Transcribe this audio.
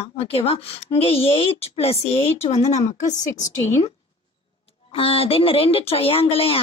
ஓகேவா? இங்கே 8 + 8 வந்து நமக்கு 16. தென் ரெண்டு ட்ரையாங்கிளையும்.